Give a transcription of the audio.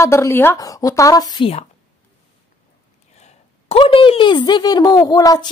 حاضر ليها وطرف فيها. Connaît les événements relatifs.